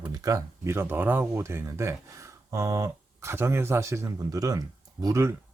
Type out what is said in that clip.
보니까 밀어 넣으라고 되어 있는데 가정에서 하시는 분들은 물을